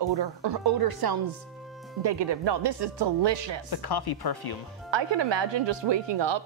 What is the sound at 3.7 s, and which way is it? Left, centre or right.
Speech, left.